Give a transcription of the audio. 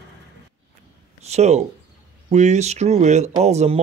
So we screwed all the